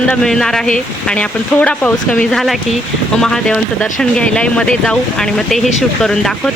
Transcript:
मिळणार आहे. आणि आपण थोडा पाऊस कमी झाला की मग महादेवांचं दर्शन घ्यायलाही मध्ये जाऊ आणि मग तेही शूट करून दाखवते.